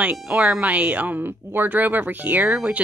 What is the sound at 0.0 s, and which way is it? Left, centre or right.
Speech, centre.